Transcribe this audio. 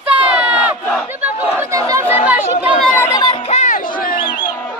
După cum puteți observa și camera de marcaj.